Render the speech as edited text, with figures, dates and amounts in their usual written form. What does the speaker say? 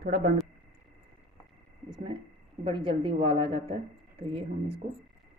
थोड़ा बंद, इसमें बड़ी जल्दी उबाल आ जाता है। तो ये हम इसको।